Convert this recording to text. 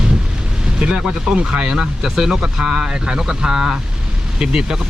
ทีแรกว่าจะต้มไข่นะ จะซื้อนกกระทาไอ้ไข่นกกระทา ดิบๆแล้วก็